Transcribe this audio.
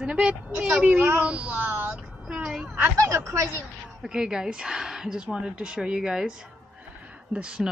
In a bit, maybe we won't. Vlog. Bye. I'm like a crazy. Okay guys, I just wanted to show you guys the snow.